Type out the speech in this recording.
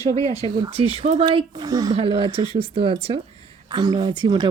সবাই? আশা করছি সবাই খুব ভালো আছো, সুস্থ আছো। আমরা আছি মোটামুটি।